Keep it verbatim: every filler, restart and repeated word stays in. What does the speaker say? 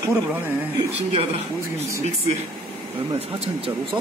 콜랩을 하네. 신기하다. 보이스 김치. 믹스. 얼마야? 사천 원짜리?